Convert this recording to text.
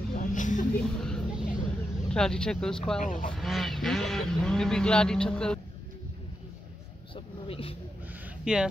Glad you took those Kwells. You'll be glad you took those. Submarine. Yeah.